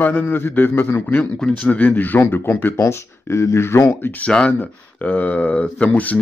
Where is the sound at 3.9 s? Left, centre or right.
Left.